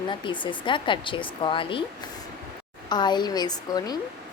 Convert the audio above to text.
పీసెస్గా కట్ చేసుకోవాలి. ఆయిల్ వేసుకొని.